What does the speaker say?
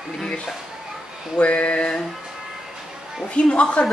اللي بيجيب الشقة. وفي مؤخر.